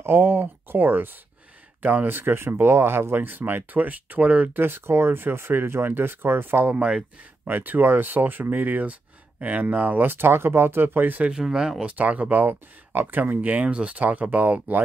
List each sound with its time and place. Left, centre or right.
0.0 s speech: right
2.0 s speech: right
3.3 s speech: right
4.6 s speech: right
6.7 s speech: right
7.4 s speech: right
11.2 s speech: centre
11.8 s speech: right